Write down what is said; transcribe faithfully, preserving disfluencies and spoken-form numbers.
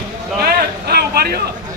એ, એ, ઉભા રહ્યો.